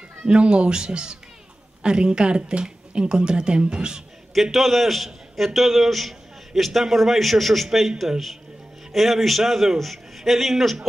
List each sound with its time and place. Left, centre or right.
0.2 s speech: centre
4.3 s a man's voice: centre
8.9 s a man's voice: centre